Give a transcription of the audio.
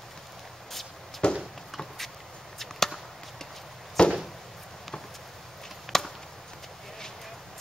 (no speech)